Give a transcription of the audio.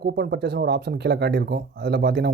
Coupon பர்ச்சேஸ்னு ஒரு option கீழே காட்டியிருக்கும். அதில் பார்த்தீங்கன்னா.